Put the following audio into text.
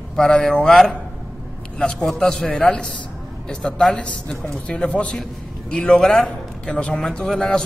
Para derogar las cuotas federales, estatales del combustible fósil y lograr que los aumentos de la gasolina.